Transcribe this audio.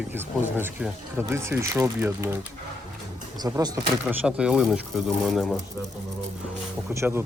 Якісь позначки традиції, що об'єднують. Це просто прикрашати ялиночку, я думаю, ними. Хоча тут.